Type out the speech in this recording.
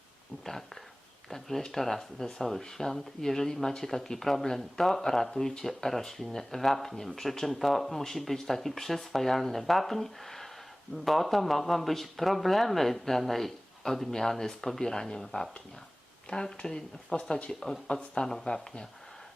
Tak, także jeszcze raz wesołych świąt. Jeżeli macie taki problem, to ratujcie rośliny wapniem. Przy czym to musi być taki przyswajalny wapń, bo to mogą być problemy danej odmiany z pobieraniem wapnia. Tak, czyli w postaci octanu wapnia.